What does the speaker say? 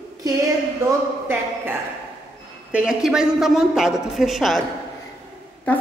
Brinquedoteca. Tem aqui, mas não tá montada, tá fechado. Tá.